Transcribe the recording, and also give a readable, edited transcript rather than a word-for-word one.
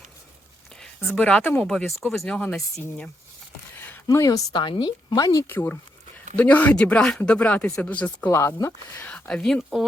Збиратиму обов'язково з нього насіння. Ну і останній манікюр. До нього добратися дуже складно. Він